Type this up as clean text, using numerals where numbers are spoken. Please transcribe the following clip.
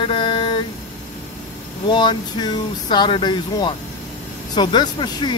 Friday 1, 2, Saturdays 1. So this machine